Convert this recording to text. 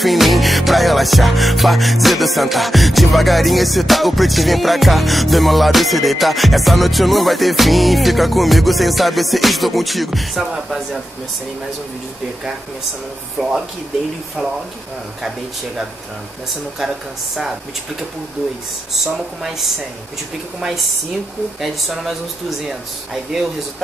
Fininho pra relaxar, fazer do sentar. Devagarinho esse tá, o pretinho vem pra cá. Do meu lado se deitar, essa noite não vai ter fim. Fica comigo sem saber se estou contigo. Salve, rapaziada, começando aí mais um vídeo do PK, começando um vlog, daily vlog. Mano, acabei de chegar do trampo. Começando um cara cansado, multiplica por 2, soma com mais 100, multiplica com mais 5 e adiciona mais uns 200. Aí vê o resultado.